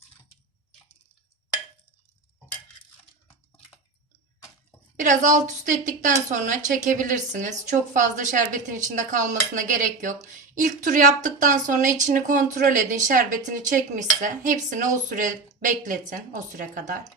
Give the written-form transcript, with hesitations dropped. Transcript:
Biraz alt üst ettikten sonra çekebilirsiniz. Çok fazla şerbetin içinde kalmasına gerek yok. İlk tur yaptıktan sonra içini kontrol edin. Şerbetini çekmişse hepsini o süre bekletin. O süre kadar.